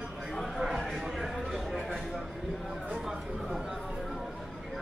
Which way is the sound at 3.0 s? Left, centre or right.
Centre.